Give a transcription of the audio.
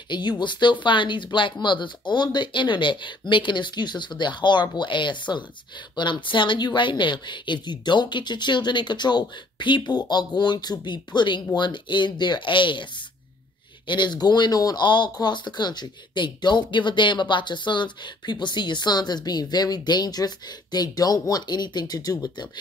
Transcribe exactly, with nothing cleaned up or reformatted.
And you will still find these black mothers on the internet making excuses for their horrible ass sons. But I'm telling you right now, if you don't get your children in control, people are going to be putting one in their ass. And it's going on all across the country. They don't give a damn about your sons. People see your sons as being very dangerous. They don't want anything to do with them.